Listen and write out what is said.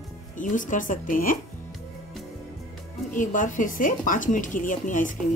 Use कर सकते हैं। हम एक बार फिर से 5 मिनट के लिए अपनी आइसक्रीम।